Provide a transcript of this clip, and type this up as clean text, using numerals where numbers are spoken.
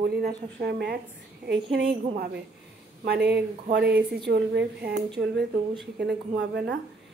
বলি না সবসময় ম্যাক্স এইখানেই ঘুমাবে, মানে ঘরে এসি চলবে, ফ্যান চলবে, তবু সেখানে ঘুমাবে না।